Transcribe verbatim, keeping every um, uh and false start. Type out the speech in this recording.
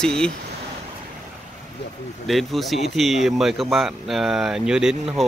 Sĩ. Đến Phú Sĩ thì mời các bạn à, nhớ đến hồ.